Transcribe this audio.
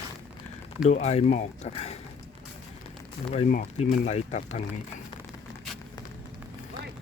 ดูไอหมอกครับ ดูไอหมอกที่มันไหลตัดทางนี้